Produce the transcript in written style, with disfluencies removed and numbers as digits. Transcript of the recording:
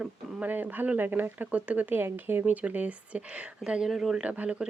মানে ভালো লাগে না, একটা করতে করতে একঘেয়েমি চলে এসছে। তাই জন্য রোলটা ভালো করে।